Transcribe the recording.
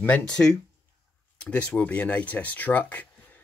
Meant to. This will be an 8S truck.